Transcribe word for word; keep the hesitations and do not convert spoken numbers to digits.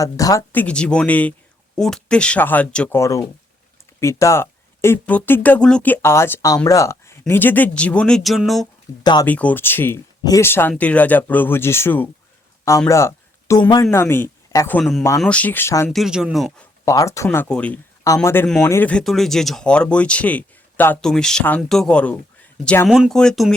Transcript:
আধ্যাত্মিক জীবনে উঠতে সাহায্য করো। পিতা, এই প্রতিজ্ঞাগুলোকে আজ আমরা নিজেদের জীবনের জন্য দাবি করছি। হে শান্তির রাজা প্রভু যিশু, আমরা তোমার নামে এখন মানসিক শান্তির জন্য প্রার্থনা করি। আমাদের মনের ভেতরে যে ঝড় বইছে তা তুমি শান্ত করো, যেমন করে তুমি।